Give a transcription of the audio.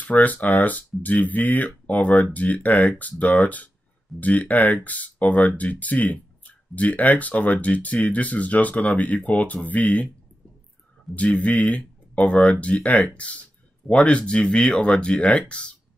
Expressed as dv over dx dot dx over dt. Dx over dt, this is just going to be equal to v dv over dx. What is dv over dx?